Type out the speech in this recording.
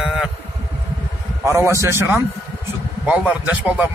Аралаш жашаган ушу балдар, жаш балдар.